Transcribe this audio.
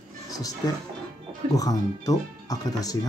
そしてご飯と赤だしが。